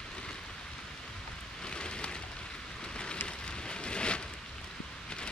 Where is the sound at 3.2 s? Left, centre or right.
Left.